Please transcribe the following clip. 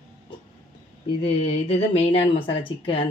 இதுதான் மெயினான மசாலா. சிக்கன்.